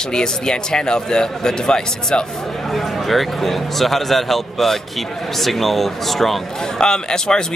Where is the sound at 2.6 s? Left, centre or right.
Centre.